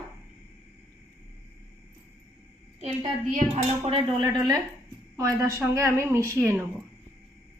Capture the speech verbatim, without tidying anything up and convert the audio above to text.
তেলটা দিয়ে ভালো করে ডলে ডলে ময়দার সঙ্গে আমি মিশিয়ে নেব।